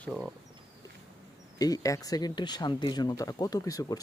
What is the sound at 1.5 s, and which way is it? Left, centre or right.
Speech, left.